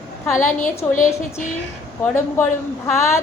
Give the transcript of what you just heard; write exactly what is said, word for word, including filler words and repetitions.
থালা নিয়ে চলে এসেছি, গরম গরম ভাত।